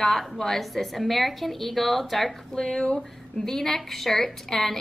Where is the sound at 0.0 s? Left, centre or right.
Centre.